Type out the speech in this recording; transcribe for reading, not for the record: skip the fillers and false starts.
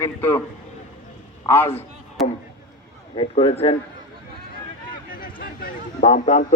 কিন্তু আজ হেড করেছেন বাম প্রান্ত।